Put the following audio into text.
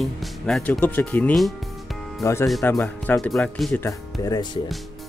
Nah, cukup segini, nggak usah ditambah selotip lagi, sudah beres ya.